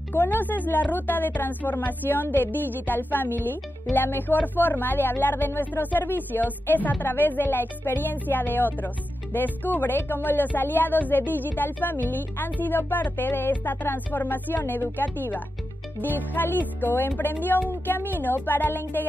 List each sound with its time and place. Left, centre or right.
0.1 s speech: left